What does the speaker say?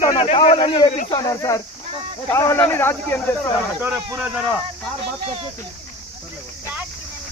కావాలని వేపిస్తున్నారు సార్, కావాలని రాజకీయం చేస్తున్నారు. पूरा जरा।